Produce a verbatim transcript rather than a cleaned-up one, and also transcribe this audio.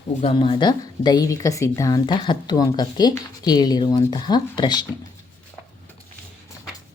ಉಗಮದ ದೈವಿಕ ಸಿದ್ಧಾಂತ ಹತ್ತು ಅಂಕಕ್ಕೆ ಕೇಳಿರುವಂತಹ ಪ್ರಶ್ನೆ.